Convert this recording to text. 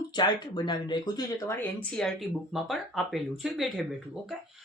Chart બનાવીને રાખ્યું છે, જે તમારી એનસીઈઆરટી બુકમાં પણ આપેલું છે બેઠે બેઠું, ઓકે.